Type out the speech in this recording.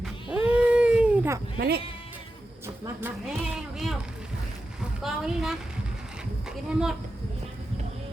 เอ้ยเนาะมานี่ มามาแอวแอว เอากองไว้นี่นะ กินให้หมด